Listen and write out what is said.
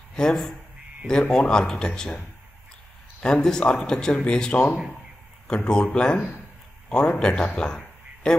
have their own architecture, and this architecture based on control plane or a data plane.